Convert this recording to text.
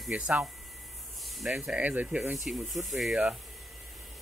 Phía sau. Đây em sẽ giới thiệu cho anh chị một chút về.